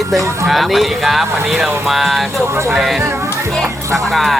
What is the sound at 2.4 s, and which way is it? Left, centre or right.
Speech, right.